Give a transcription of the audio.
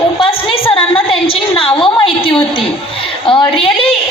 उपासनी सरांना त्यांची नावं माहिती होती. रिअली.